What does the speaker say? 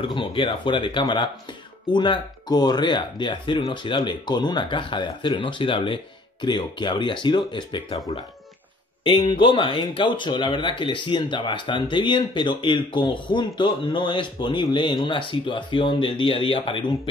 Como queda fuera de cámara, una correa de acero inoxidable con una caja de acero inoxidable, creo que habría sido espectacular. En goma, en caucho, la verdad que le sienta bastante bien, pero el conjunto no es ponible en una situación del día a día para ir un